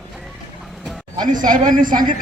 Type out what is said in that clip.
आणि साहेबांनी सांगितलं.